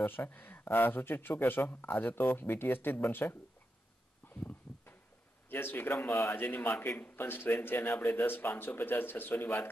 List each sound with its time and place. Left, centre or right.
0.0 s a man's voice: left
4.3 s a sound: left
5.5 s a man's voice: left